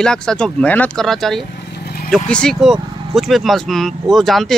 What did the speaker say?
के साथ जो मेहनत करना चाहिए, जो किसी को कुछ भी वो जानते।